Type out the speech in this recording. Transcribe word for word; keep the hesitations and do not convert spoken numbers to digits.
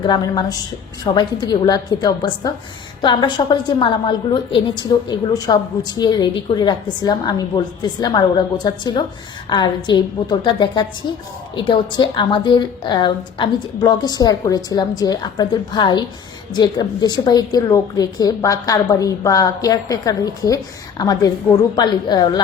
গ্রামের মানুষ সবাই কিন্তু এগুলা খেতে অভ্যস্ত। তো আমরা সকলে যে মালামালগুলো এনেছিল এগুলো সব গুছিয়ে রেডি করে রাখতেছিলাম, আমি বলতেছিলাম আর ওরা গোছাচ্ছিল। আর যে বোতলটা দেখাচ্ছি এটা হচ্ছে আমাদের, আমি ব্লগে শেয়ার করেছিলাম যে আপনাদের ভাই যে দেশে বাড়িতে লোক রেখে বা কারবারি বা কেয়ারটেকার রেখে আমাদের গরু পালি।